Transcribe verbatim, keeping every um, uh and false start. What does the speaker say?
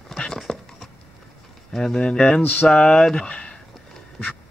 And then inside.